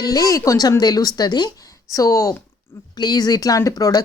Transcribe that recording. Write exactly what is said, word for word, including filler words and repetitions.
వెళ్ళి కొంచెం తెలుస్తుంది. సో ప్లీజ్ ఇట్లాంటి ప్రోడక్ట్స్.